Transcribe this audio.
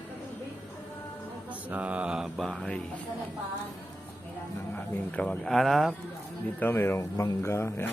Sa bahay ng aming kamag-anak. Dito mayroong mangga.